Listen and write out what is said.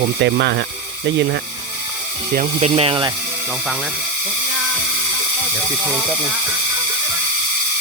ผมเต็มมากฮะ ได้ยินฮะ เสียงเป็นแมงอะไร ลองฟังนะ เดี๋ยวปิดเพลงแป๊บนึง